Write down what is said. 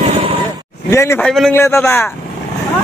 Biyang ni phaiba nwng le dada?